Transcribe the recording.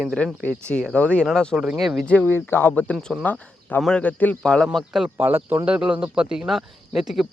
பேச்சு. அதாவது என்னடா சொல்கிறீங்க, விஜய் உயிருக்கு ஆபத்துன்னு சொன்னால் தமிழகத்தில் பல மக்கள் பல தொண்டர்கள் வந்து பார்த்திங்கன்னா நேற்றுக்கு.